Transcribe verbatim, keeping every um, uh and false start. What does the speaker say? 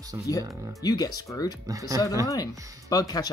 You, yeah, yeah. You get screwed, but so do I. Bug catcher.